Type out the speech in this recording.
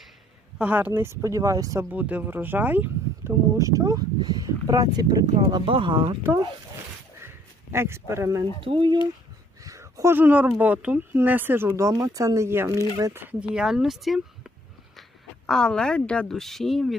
Гарний, сподіваюся, буде врожай, тому що праці приклала багато, експериментую. Ходжу на роботу, не сижу вдома, це не є мій вид діяльності. Але для душі.